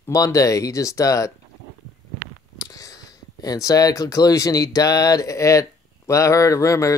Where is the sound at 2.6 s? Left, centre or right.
Left.